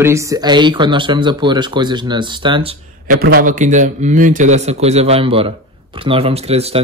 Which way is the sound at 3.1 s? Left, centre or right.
Right.